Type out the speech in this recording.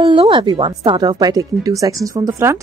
Hello everyone. Start off by taking two sections from the front.